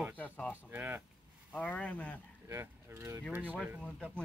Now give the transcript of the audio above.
That's awesome. Yeah. All right, man. Yeah, I really appreciate You and your wife will definitely.